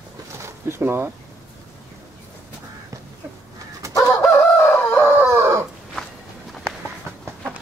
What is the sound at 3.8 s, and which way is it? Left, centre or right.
Chicken, right.